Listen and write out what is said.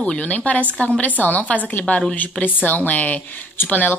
Nem parece que tá com pressão, não faz aquele barulho de pressão, de panela.